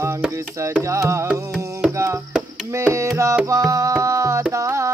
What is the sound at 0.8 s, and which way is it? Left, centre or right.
Music, right.